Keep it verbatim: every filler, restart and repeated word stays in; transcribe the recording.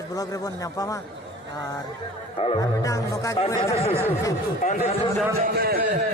ब्लॉग रे बन ᱧᱟᱯᱟᱢᱟ ᱟᱨ ᱢᱤᱫᱴᱟᱝ ᱱᱚᱝᱠᱟ ᱜᱮ।